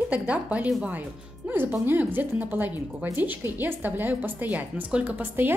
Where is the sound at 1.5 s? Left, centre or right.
Right.